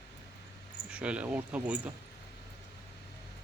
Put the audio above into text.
Şöyle orta boyda.